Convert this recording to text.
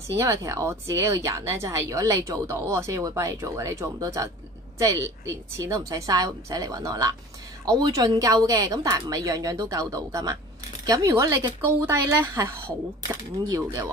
先，因為其實我自己個人呢，就係如果你做到，我先會幫你做嘅；你做唔到就即係連錢都唔使嘥，唔使嚟揾我啦。我會盡救嘅，咁但係唔係樣樣都救到噶嘛。咁如果你嘅高低呢係好緊要嘅。